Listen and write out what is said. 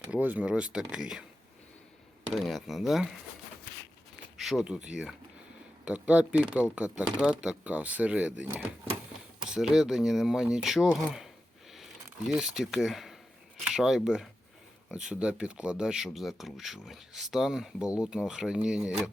Розмір ось такий. Понятно, да? Що тут є? Така пікалка, така, така, всередині. Всередині нема нічого. Є тільки шайби от сюди підкладати, щоб закручувати. Стан болотного хранения.